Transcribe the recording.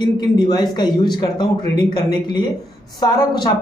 किन किन डिवाइस का यूज करता हूँ ट्रेडिंग करने के लिए, सारा कुछ आप।